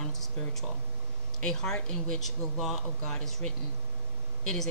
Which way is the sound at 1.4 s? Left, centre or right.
Centre.